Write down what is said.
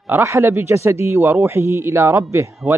رحل بجسده وروحه إلى ربه.